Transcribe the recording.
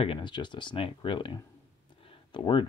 Dragon is just a snake, really. The word